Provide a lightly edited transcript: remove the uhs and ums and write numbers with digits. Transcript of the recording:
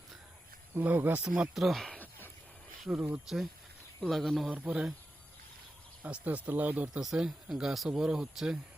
লাউ গাছ মাত্র শুরু হচ্ছে, লাগানো হওয়ার পরে আস্তে আস্তে লাউ ধরতেছে, গাছও বড় হচ্ছে।